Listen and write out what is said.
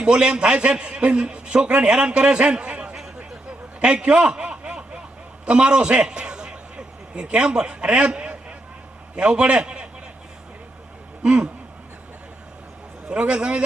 બોલે એમ થાય છે, છોકરાને હેરાન કરે છે, કઈ કયો તમારો છે કે કેમ? અરે કેવું પડે. કે તમે.